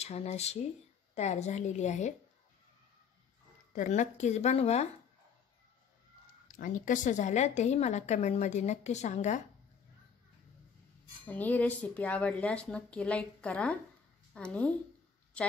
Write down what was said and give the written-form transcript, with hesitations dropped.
छान अशी तयार झालेली आहे. तर नक्कीच बनवा आणि कसं झालं तेही मला कमेंटमध्ये नक्की सांगा. आणि रेसिपी आवडल्यास नक्की लाईक करा आणि.